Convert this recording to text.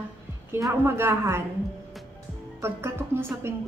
Kinaumagahan, pagkatok niya sa pinto,